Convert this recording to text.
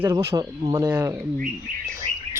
বছর মানে।